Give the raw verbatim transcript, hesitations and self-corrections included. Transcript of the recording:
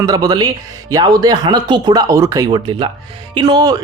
ಸಂದರ್ಭದಲ್ಲಿ ಯಾವುದೇ ಹಣಕ್ಕೂ ಕೂಡ ಅವರು ಕೈ ಒಡ್ಲಿಲ್ಲ. ಇನ್ನು.